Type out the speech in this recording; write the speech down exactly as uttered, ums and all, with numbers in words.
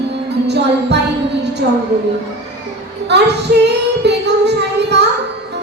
জলপাইগুড়ির জঙ্গলে। আর সেই বেগম সাহেবা।